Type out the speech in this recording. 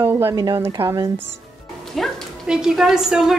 Let me know in the comments. Yeah, thank you guys so much.